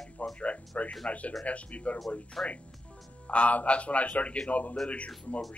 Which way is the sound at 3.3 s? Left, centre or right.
Left.